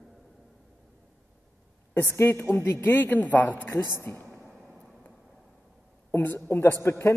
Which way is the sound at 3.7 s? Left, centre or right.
Left.